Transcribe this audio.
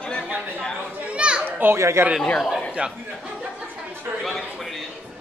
No. Oh, yeah, I got it in here. Yeah. Do you want me to put it in?